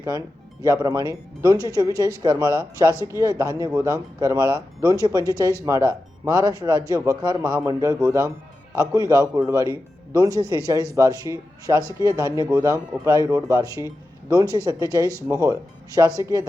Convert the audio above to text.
ठिकाण याप्रमाणे: 244 करमाळा शासकीय धान्य गोदाम करमाळा, 245 माढा महाराष्ट्र राज्य वखार महामंडळ गोदाम अकुलगाव कुर्डवाडी, 246 बार्शी शासकीय धान्य गोदाम उपळाई रोड बार्शी, 247 मोहोळ शासकीय.